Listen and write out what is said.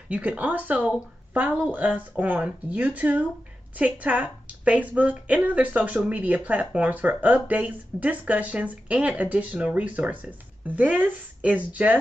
You can also follow us on YouTube, TikTok, Facebook, and other social media platforms for updates, discussions, and additional resources. This is Just